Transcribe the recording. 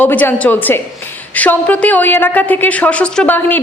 অভিযান চলছে। সম্প্রতি ওই এলাকা থেকে সশস্ত্র বাহিনী।